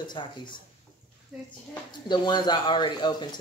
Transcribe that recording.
Takis. The ones I already opened.